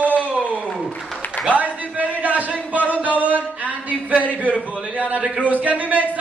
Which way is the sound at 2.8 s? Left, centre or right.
Right.